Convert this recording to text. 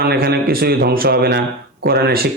এখানে কিছুই ধ্বংস হবে না। কোরআনের শিক্ষা।